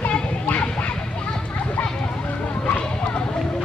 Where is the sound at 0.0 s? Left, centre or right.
Left.